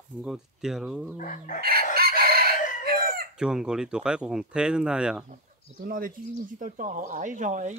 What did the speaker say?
Không có tiền luôn. Chuông có đi tổ cái của hồng thế chúng ta vậy. Tôi nói thì chỉ tao cho họ ái rồi.